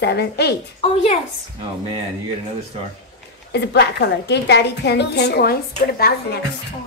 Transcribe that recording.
7, 8. Oh, yes. Oh, man, you get another star. It's a black color. Give Daddy 10 coins. What about next?